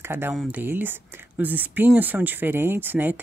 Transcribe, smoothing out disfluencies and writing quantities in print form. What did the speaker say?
Cada um deles. Os espinhos são diferentes, né?